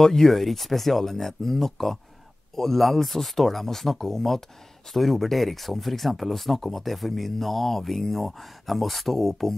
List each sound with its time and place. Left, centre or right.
0.0 s speech: centre
0.3 s speech: centre